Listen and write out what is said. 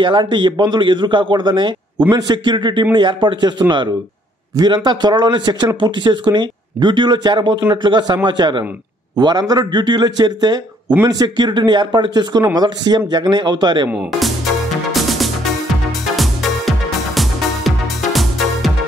ఎలాంటి ఇబ్బందులు ఎదురుకాకూడదనే women security టీంను ఏర్పాటు చేస్తున్నారు. వీరంతా త్వరలోనే శిక్షణ పూర్తి చేసుకుని డ్యూటీలో చేరబోతున్నట్లుగా సమాచారం. వారందరూ డ్యూటీలో చేరితే ఉమెన్ సెక్యూరిటీని ఏర్పాటు చేసుకున్న మొదటి సీఎం జగనే అవుతారేమో.